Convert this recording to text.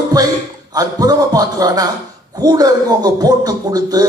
பொறுப்பை அற்புதமா பார்த்துவானா கூட இருக்கவங்க போட்டு கொடுத்து.